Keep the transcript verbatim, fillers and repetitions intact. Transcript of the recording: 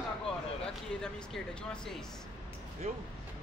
Agora, daqui da minha esquerda, de um a seis. Eu?